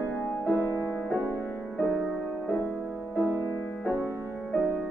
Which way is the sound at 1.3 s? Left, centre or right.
Left.